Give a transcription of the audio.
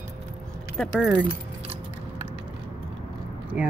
That bird. Yeah.